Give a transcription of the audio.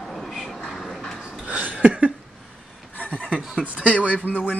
Probably should be right next to Stay away from the window.